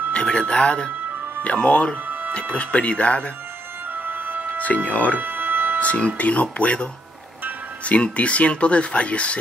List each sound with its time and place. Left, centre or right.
0.1 s music: left
1.4 s speech: left
3.9 s music: right
4.8 s speech: left
5.2 s music: right
5.8 s speech: left